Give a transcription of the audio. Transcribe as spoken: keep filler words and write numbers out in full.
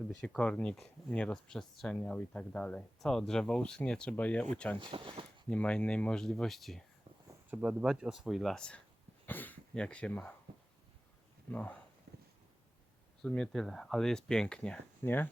Żeby się kornik nie rozprzestrzeniał i tak dalej. Co, drzewo uschnie, trzeba je uciąć. Nie ma innej możliwości. Trzeba dbać o swój las, jak się ma. No, w sumie tyle, ale jest pięknie, nie?